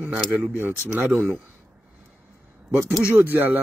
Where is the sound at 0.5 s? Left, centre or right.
Right.